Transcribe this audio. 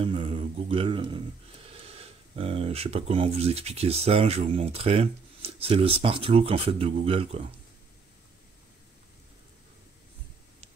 Google. Je sais pas comment vous expliquer ça, je vais vous montrer. C'est le Smart Look en fait de Google, quoi.